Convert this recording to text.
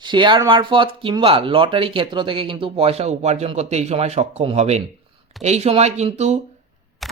Share মারফত কিংবা lottery ক্ষেত্র থেকে কিন্তু পয়সা উপার্জন করতে এই সময় সক্ষম হবেন। এই সময় কিন্তু।